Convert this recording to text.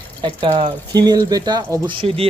একটা ফিমেল বেটা অবশ্যই দিয়ে।